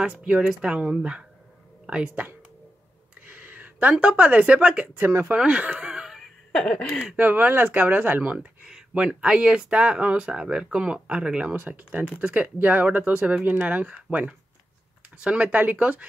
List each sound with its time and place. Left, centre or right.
0.0 s speech: centre
4.9 s speech: right
5.3 s speech: centre
7.2 s speech: right
8.6 s speech: centre